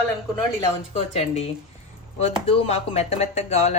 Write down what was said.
అనుకున్న వాళ్ళు ఇలా ఉంచుకోవచ్చండి. వద్దు మాకు మెత్త మెత్తగా కావాలి.